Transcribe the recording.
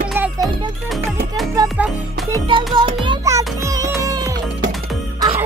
Se está moviendo así.